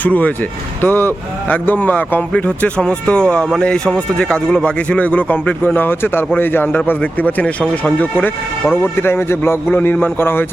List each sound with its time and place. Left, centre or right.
0.0 s a man's voice: left
0.8 s a man's voice: left
2.3 s a man's voice: left
7.0 s a man's voice: left
8.7 s a man's voice: left